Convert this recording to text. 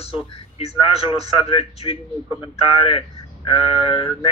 Su, i nažalost sad već vidimo u komentare.